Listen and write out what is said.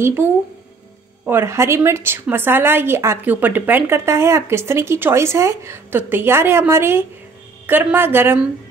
नींबू और हरी मिर्च मसाला, ये आपके ऊपर डिपेंड करता है आप किस तरह की चॉइस है। तो तैयार है हमारे गर्मा गर्म।